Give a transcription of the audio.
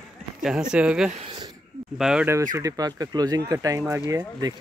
कहाँ से होगा? बायोडाइवर्सिटी पार्क का क्लोजिंग का टाइम आ गया है, देखिए।